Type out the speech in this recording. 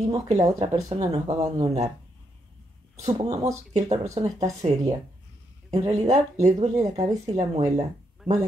Que la otra persona nos va a abandonar. Supongamos que la otra persona está seria. En realidad le duele la cabeza y la muela, más la